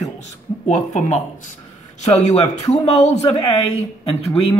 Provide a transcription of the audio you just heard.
Or for moles. So you have 2 moles of A and 3